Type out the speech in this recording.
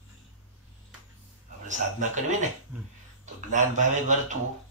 આપણે સાધના કરવી ને તો જ્ઞાન ભાવે વર્તવું.